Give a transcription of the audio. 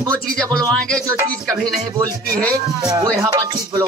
वो चीजें बुलवाएंगे जो चीज कभी नहीं बोलती है, वो यहाँ पर चीज बुलवा।